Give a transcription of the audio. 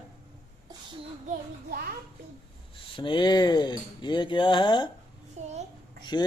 Snake. ये क्या है? शेर।